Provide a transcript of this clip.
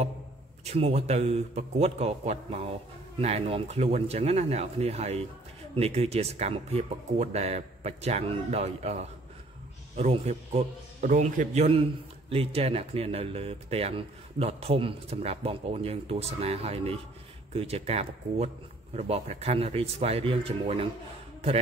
ឈ្មោះទៅប្រកួតក៏គាត់មកណែនាំខ្លួនអញ្ចឹងណាអ្នកនរគ្នា។ ហើយនេះគឺជាសកម្មភាពប្រកួតដែលប្រចាំងដោយរោងភាពយន្ត Legend អ្នកគ្នានៅលើផ្ទាំងដ៏ធំសម្រាប់បងប្អូនយើងទស្សនា។ ហើយនេះគឺជាការប្រកួតរបស់ព្រះខ័នរាជស្វាយរៀងជាមួយនឹង